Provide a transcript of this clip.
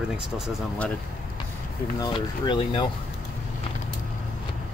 Everything still says unleaded, even though there's really no.